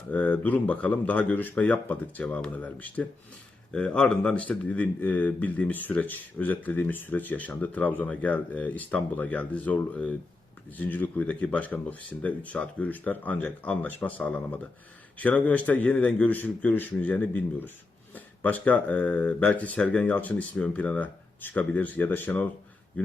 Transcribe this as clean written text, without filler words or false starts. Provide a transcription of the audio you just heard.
Durun bakalım, daha görüşme yapmadık cevabını vermişti. Ardından işte bildiğimiz süreç, özetlediğimiz süreç yaşandı. Trabzon'a gel, İstanbul'a geldi. Zincirlikuyu'daki başkanın ofisinde 3 saat görüştüler ancak anlaşma sağlanamadı. Şenol Güneş'te yeniden görüşülüp görüşmeyeceğini bilmiyoruz. Başka belki Sergen Yalçın ismi ön plana çıkabilir ya da Şenol